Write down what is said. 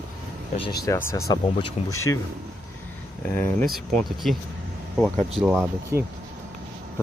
Pra gente ter acesso à bomba de combustível. Nesse ponto aqui, vou colocar de lado aqui.